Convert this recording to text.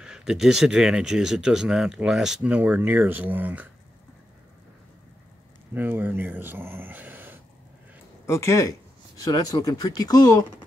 The disadvantage is it does not last nowhere near as long. Nowhere near as long. Okay, so that's looking pretty cool.